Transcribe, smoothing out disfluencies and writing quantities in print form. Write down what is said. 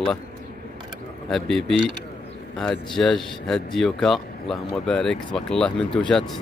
الله. ها بيبي، ها الدجاج، ها الديوكا، اللهم بارك تبارك الله. منتوجات.